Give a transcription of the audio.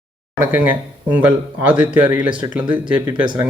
வணக்கங்க, உங்கள் Aditya real எஸ்டேட்லேருந்து JP பேசுகிறேங்க.